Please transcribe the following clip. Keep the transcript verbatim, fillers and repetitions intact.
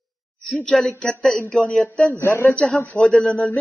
Shunchalik katta imkoniyatdan zarracha ham foydalanolmay.